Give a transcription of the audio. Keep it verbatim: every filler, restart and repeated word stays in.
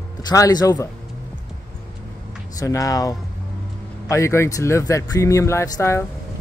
The trial is over. So now, are you going to live that premium lifestyle?